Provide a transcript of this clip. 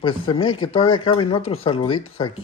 Pues se me que todavía caben otros saluditos aquí.